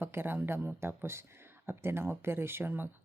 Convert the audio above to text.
Pakiramdam mo. Tapos after ng operation.